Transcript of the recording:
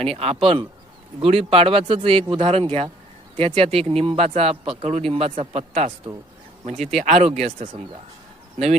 आणि आपण गुढीपाडवाचंच एक उदाहरण घ्या, त्याच्यात एक कडुनिंबाचा पत्ता असतो, म्हणजे ते आरोग्य असतं. समजा नवीन.